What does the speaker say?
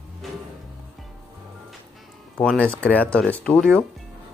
Pones Creator Studio.